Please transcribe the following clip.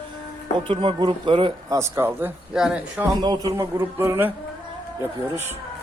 Oturma grupları az kaldı. Yani şu anda oturma gruplarını yapıyoruz.